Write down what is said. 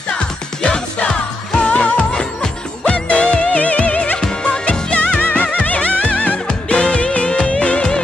Young star. Come with me, won't you shine with me?